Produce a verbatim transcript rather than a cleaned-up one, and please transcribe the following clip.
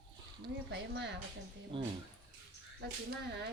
บ่มีไผมาว่าซั่นติ อืม ว่าสิมาหา